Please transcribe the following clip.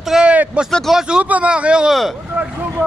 Patrick, musst eine große Hupe machen, Junge!